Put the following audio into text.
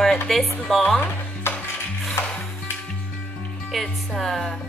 This long. It's